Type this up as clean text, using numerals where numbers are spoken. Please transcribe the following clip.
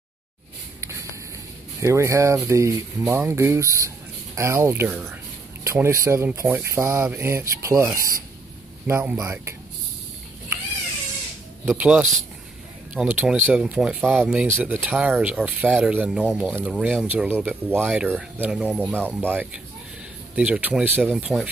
Here we have the Mongoose Alder 27.5 inch plus mountain bike. The plus on the 27.5 means that the tires are fatter than normal and the rims are a little bit wider than a normal mountain bike. These are 27.5.